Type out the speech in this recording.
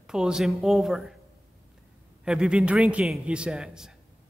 pulls him over. "Have you been drinking?" he says.